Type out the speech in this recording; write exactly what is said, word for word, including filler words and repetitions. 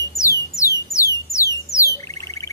(no speech)